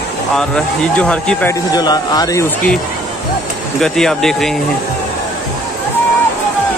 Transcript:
और ये जो हर की पैड़ी से जो आ रही है उसकी गति आप देख रहे हैं।